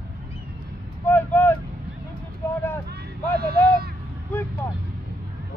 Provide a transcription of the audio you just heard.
Five, five, 2 orders, by the left, quick march.